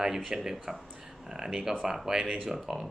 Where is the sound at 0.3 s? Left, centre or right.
Centre.